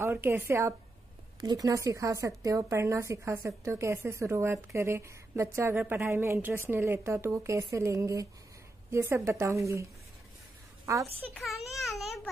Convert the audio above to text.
और कैसे आप लिखना सिखा सकते हो, पढ़ना सिखा सकते हो, कैसे शुरुआत करें, बच्चा अगर पढ़ाई में इंटरेस्ट नहीं लेता तो वो कैसे लेंगे, ये सब बताऊंगी। आप सिखाने वाले।